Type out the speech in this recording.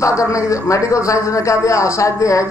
करने की medical science ने कह दिया असाध्य है।